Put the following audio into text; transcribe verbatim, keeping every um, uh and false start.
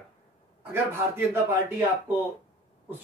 अगर भारतीय जनता पार्टी आपको उस।